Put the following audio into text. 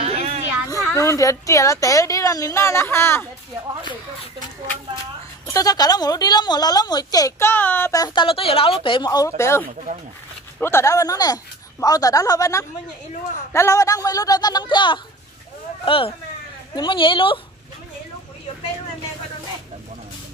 Luôn thiệt thiệt là té đi là nín na là ha. Tôi cho cả nó một đi nó một là nó một chạy có bé ta lo tôi giờ là lúc bé một lúc bé. Lúc tao đã nó này, mà tao đã lo bên nó. Đã lo bên nó mấy lúc đó ta nắng theo. Nhưng mà nhảy luôn.